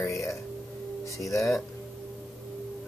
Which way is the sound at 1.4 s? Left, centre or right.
Centre.